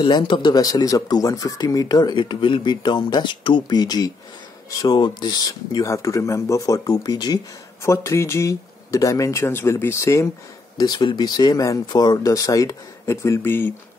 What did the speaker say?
The length of the vessel is up to 150 meter, it will be termed as 2PG. So this you have to remember for 2PG. For 3G the dimensions will be same, this will be same, and for the side it will be